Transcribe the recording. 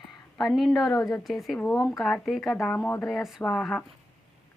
12వ రోజు వచ్చేసి ఓం కార్తీక దామోదరయ స్వాహ.